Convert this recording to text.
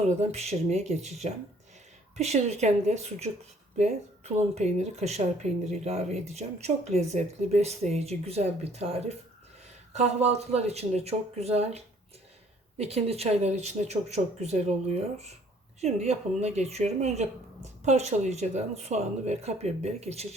Sonradan pişirmeye geçeceğim. Pişirirken de sucuk ve tulum peyniri, kaşar peyniri ilave edeceğim. Çok lezzetli, besleyici, güzel bir tarif. Kahvaltılar için de çok güzel. İkindi çaylar için de çok çok güzel oluyor. Şimdi yapımına geçiyorum. Önce parçalayıcıdan soğanı ve kapya biberi geçeceğim.